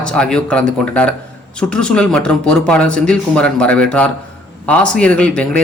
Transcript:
ஆகியோர் கலந்து கொண்டனர். சுற்றுச்சூழல் மற்றும் பொறுப்பாளர் செந்தில்குமரன் வரவேற்றார். ஆசிரியர்கள்.